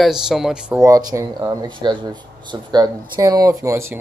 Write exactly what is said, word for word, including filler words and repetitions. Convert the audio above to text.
Guys so much for watching. Uh, make sure you guys are subscribed to the channel if you want to see more.